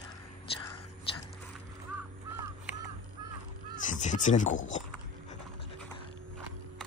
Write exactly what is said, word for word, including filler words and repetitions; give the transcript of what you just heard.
全然釣れんここ。